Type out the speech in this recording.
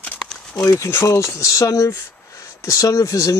All your controls for the sunroof. The sunroof is in